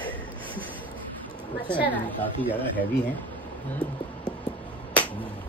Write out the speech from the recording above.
मच्छर आए। काफ़ी ज़्यादा हैवी हैं।